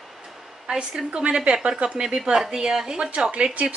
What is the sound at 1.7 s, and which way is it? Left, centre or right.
Speech, right.